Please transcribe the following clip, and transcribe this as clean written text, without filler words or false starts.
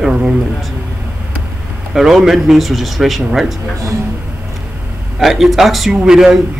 Enrollment. Enrollment means registration, right? And it asks you whether.